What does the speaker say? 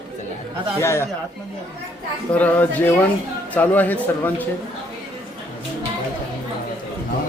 या, या. तर जेवण चालू आहे सर्वांचे.